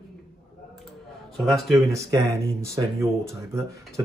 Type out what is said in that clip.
So that's doing a scan in semi-auto, but to